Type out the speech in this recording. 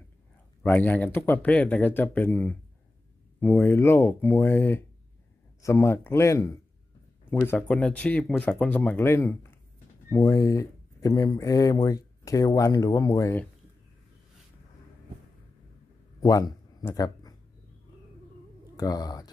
รายงานกันทุกประเภทนะครับจะเป็น มวยโลก มวย สมัครเล่น มวยสากลอาชีพ มวยสากลสมัครเล่น มวย MMA มวย K1 หรือว่ามวย วันนะครับ ก็